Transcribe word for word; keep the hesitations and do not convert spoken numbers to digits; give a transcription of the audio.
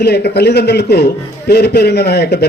యొక్క తల్లిదండ్రులకు పేరు పేరున నా యొక్క.